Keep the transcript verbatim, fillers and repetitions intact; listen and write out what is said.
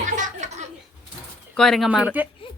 കൊരങ്ങന്മാർ.